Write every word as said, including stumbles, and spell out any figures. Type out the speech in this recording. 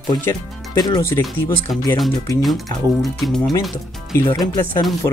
Poyet, pero los directivos cambiaron de opinión a último momento y lo reemplazaron por